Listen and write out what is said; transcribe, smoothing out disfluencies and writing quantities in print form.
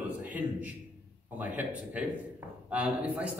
It's a hinge for my hips, okay? And if I start